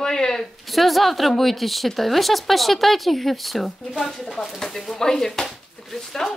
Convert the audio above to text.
Все завтра будете считать. Вы сейчас посчитайте их и все. Не факт, что это папа на этой бумаге. Ты прочитала?